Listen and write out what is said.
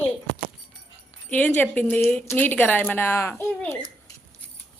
ఏం చెప్పింది? నీట్గా రాయమనా? ఇవి.